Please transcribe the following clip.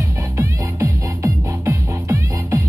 (no speech)